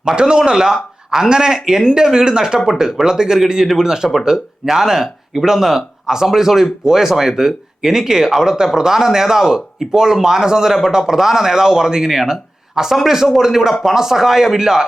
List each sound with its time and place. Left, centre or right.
0.2 s speech: right